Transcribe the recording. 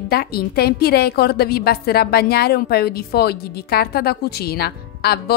In tempi record vi basterà bagnare un paio di fogli di carta da cucina.